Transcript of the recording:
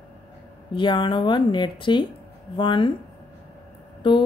Yarn over, knit 3, 1, 2.